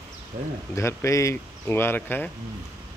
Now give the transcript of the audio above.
घर पे ही उगा रखा है।